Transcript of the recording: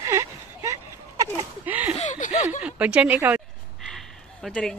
O dyan ikaw. O, Drik.